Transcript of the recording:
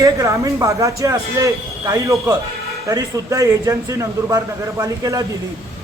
हे ग्रामीण भागाचे असले काही लोक तरी सुद्धा एजन्सी नंदुरबार नगरपालिकेला दिली.